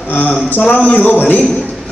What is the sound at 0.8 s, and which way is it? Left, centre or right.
Speech, left.